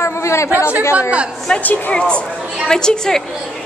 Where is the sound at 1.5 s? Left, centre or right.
Centre.